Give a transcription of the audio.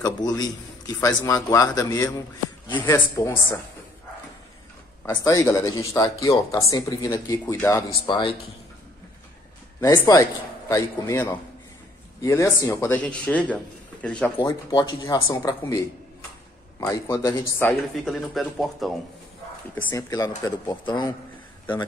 Bully que faz uma guarda mesmo de responsa. Mas tá aí, galera, a gente tá aqui, ó, tá sempre vindo aqui cuidar do Spike. Né, Spike? Tá aí comendo, ó. E ele é assim, ó, quando a gente chega, ele já corre pro pote de ração pra comer. Mas aí quando a gente sai, ele fica ali no pé do portão. Fica sempre lá no pé do portão, dando